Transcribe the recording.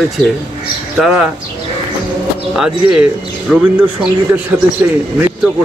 তারা আজকে রবীন্দ্রসঙ্গীতের সাথে সেই নৃত্য।